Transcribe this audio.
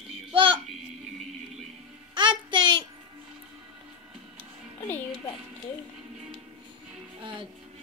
Well, I think. What are you about to do?